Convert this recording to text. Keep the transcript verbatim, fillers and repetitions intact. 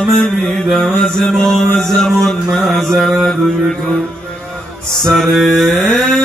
می‌دم، از امام زمان معذرت می‌کنم. سر.